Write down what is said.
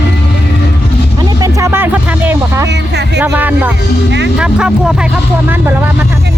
อันนี้เป็นชาวบ้านเขาทำเองบอกคะ แม่นค่ะ ละวานบอก ทำครอบครัวไผครอบครัวมันบอกละวานมาทำ